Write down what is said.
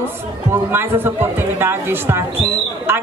Por mais essa oportunidade de estar aqui.